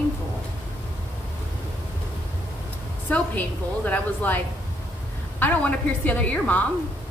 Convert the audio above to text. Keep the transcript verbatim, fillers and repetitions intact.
Painful. So painful that I was like, I don't want to pierce the other ear, Mom.